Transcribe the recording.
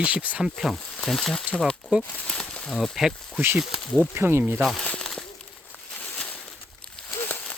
23평, 전체 합쳐갖고 195평입니다.